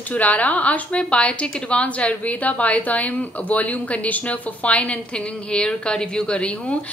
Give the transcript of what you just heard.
टुरारा। आज मैं Biotique advanced Ayurveda Biozyme volume conditioner for fine and thinning hair का review कर रही हूँ।